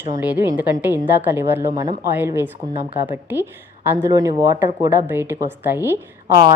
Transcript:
లేదు, ఎందుకంటే ఇందాక లివర్లో మనం ఆయిల్ వేసుకున్నాం కాబట్టి అందులోని వాటర్ కూడా బయటకు వస్తాయి. ఆ.